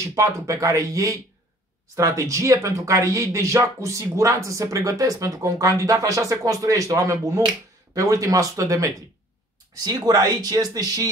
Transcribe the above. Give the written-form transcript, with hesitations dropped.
Pe care ei, strategie pentru care ei deja cu siguranță se pregătesc, pentru că un candidat așa se construiește, oameni buni, nu pe ultima sută de metri. Sigur, aici este și